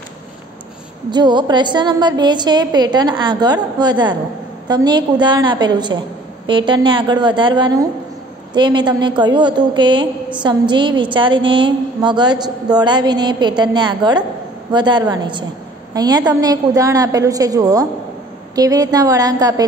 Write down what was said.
જુઓ, પ્રશ્ન નંબર 2 છે, પેટર્ન આગળ વધારો. તમને એક ઉદાહરણ આપેલું છે પેટર્નને આગળ વધારવાનું. તે મેં તમને કહ્યું હતું કે સમજી વિચારીને, મગજ દોડાવીને પેટર્નને આગળ વધારવાની છે. અહીંયા તમને એક ઉદાહરણ આપેલું છે, જુઓ કેવી રીતના વળાંક આપેલો.